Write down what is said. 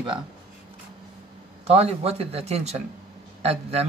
بقى طالب what is the tension at the.